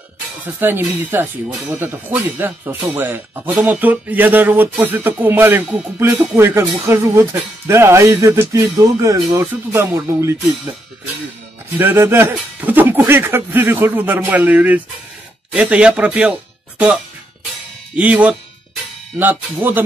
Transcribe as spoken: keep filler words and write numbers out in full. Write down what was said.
состояние медитации, вот, вот это входишь, да, особое, а потом вот тут, я даже вот после такого маленького куплета кое-как выхожу, вот, да, а если это петь долго, вообще туда можно улететь, да. Да-да-да, потом кое-как перехожу в нормальную речь. Это я пропел, что и вот над водами.